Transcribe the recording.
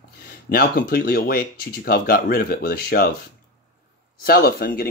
Now completely awake, Chichikov got rid of it with a shove. Selifan, getting